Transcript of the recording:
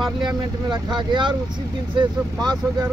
Parliament में रखा गया और उसी दिन से सब पास हो गया।